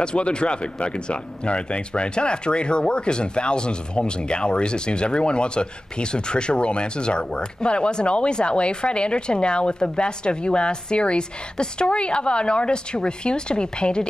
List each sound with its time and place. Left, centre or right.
0.0 s speech: left